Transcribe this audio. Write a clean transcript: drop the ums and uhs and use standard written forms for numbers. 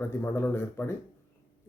ప్రతి మండలంలో ఏర్పడి.